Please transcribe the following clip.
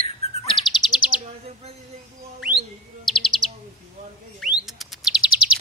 Kuwi padha sing versi sing tuwa kuwi, sing tuwa kuwi diworke ya.